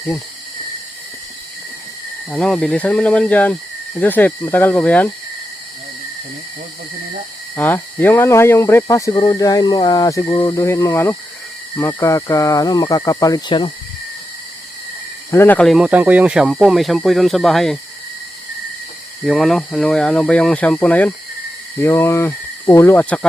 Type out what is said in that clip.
Yun. Ano, bilisan mo naman dyan. Joseph, matagal pa ba yan? Ha? Yung ano ha, yung brief ha, siguraduhin mo ano, makakapalit siya, no. Hala, nakalimutan ko yung shampoo. May shampoo doon sa bahay eh. Yung ano ba yung shampoo na yun? Yung ulo at saka